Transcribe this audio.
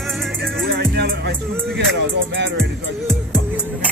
And the way I nail it, I scoop together, I was all mad already, so I just fucking.